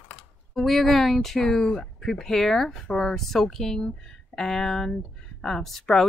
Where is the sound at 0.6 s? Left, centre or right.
Centre.